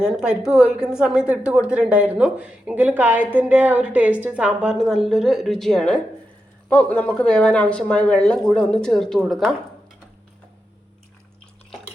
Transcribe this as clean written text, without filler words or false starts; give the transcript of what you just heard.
ഞാൻ പരിപ്പ് വേവിക്കുന്ന സമയത്ത് ഇട്ട് കൊടുത്തിട്ടുണ്ടായിരുന്നു. എങ്കിലും കായത്തിന്റെ ഒരു ടേസ്റ്റ് സാമ്പാറിന് നല്ലൊരു രുചിയാണ്. അപ്പോൾ നമുക്ക് വേവാൻ ആവശ്യമായ വെള്ളം കൂടെ ഒന്ന് ചേർത്ത് കൊടുക്കാം.